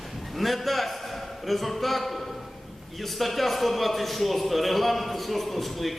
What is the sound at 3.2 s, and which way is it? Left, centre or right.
A man's voice, centre.